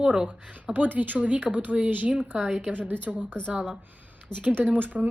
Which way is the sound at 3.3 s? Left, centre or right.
Left.